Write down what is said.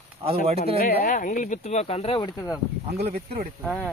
ಅದು ಹೊಡಿದ್ರೆ ಅಂಗಲ್ ಬಿತ್ತಬೇಕಂದ್ರೆ ಹೊಡಿತದ ಅದು. ಅಂಗಲು ಬಿತ್ತಿರ ಹೊಡಿತದೆ.